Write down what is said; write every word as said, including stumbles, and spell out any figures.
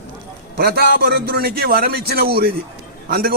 ప్రతాపరుద్రునికి వరమిచ్చిన ఊరిది. అందుకు.